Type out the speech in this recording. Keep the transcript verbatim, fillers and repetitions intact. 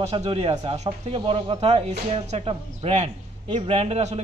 ভালোবাসা জড়িয়ে আছে। আর সব থেকে বড় কথা, এসিআই হচ্ছে একটা ব্র্যান্ড। এই ব্র্যান্ডের আসলে।